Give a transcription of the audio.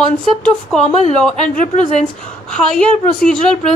Concept of common law and represents higher procedural.